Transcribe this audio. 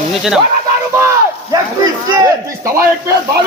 नीचे ना. 2000 रुपये. 21, 21, 21.25, 22.